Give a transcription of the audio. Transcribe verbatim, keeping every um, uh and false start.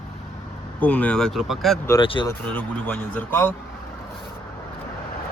Повний електропакет, до речі, електрорегулювання дзеркал.